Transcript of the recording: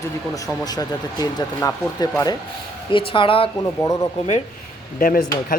যদি কোনো সমস্যা, যাতে তেল যাতে না পড়তে পারে। এছাড়া কোনো বড় রকমের ড্যামেজ নেই। খালি।